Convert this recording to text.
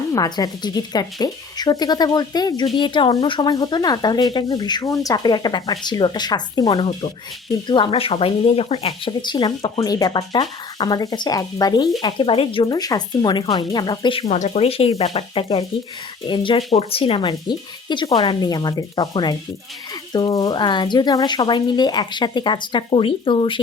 মাঝরাতে টিকিট কাটতে। সত্যি কথা বলতে যদি এটা অন্য সময় হতো না, তাহলে এটা কিন্তু ভীষণ চাপের একটা ব্যাপার ছিল, একটা শাস্তি মনে হতো। কিন্তু আমরা সবাই মিলে যখন একসাথে ছিলাম তখন এই ব্যাপারটা আমাদের কাছে একেবারের জন্য শাস্তি মনে হয়নি। আমরা বেশ মজা করেই সেই ব্যাপারটাকে আর কি এনজয় করছিলাম আর কি। কিছু করার নেই আমাদের তখন আর কি। তো যেহেতু আমরা সবাই মিলে একসাথে কাজটা করি, তো সেই।